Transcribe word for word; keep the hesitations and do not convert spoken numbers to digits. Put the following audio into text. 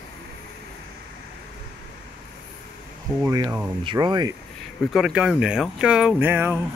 Hawley Arms, right. We've got to go now. Go now.